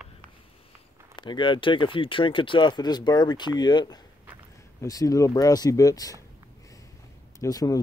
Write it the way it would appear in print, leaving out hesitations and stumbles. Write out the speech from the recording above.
I gotta take a few trinkets off of this barbecue yet. I see little brassy bits. This one was